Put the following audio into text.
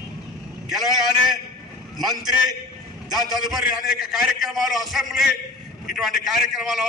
గెలవగానే మంత్రి, దాని తదుపరి అనేక కార్యక్రమాలు, అసెంబ్లీ, ఇటువంటి కార్యక్రమాల.